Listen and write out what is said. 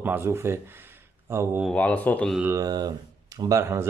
معزوفة أو على صوت امبارح.